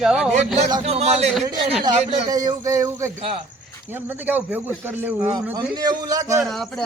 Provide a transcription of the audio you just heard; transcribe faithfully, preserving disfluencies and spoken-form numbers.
બે લાખનો માલ છે, ready? એટલે આપણે કઈ એવું કઈ એવું કઈ એમ નથી કે આવું ભેગું જ કરી લેવું, એવું નથી. અમને એવું લાગે. પણ આપણે.